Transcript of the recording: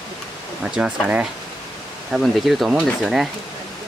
待ちますかね。多分できると思うんですよね。